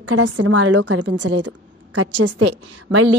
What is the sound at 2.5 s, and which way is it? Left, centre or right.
Speech, right.